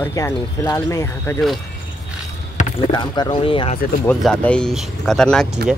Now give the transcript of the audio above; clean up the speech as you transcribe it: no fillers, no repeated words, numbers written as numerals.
और क्या नहीं, फ़िलहाल मैं यहाँ का जो मैं काम कर रहा हूँ यहाँ से तो बहुत ज़्यादा ही ख़तरनाक चीज़ है।